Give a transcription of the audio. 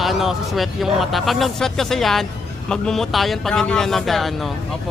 Ano, sweat yung mata. Pag nag-sweat kasi yan, magmumuta yan pag hindi niya nag-ano. Opo.